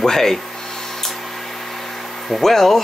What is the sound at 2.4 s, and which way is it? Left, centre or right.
Speech, centre.